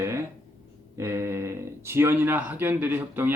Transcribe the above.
지연이나 학연들의 협동이.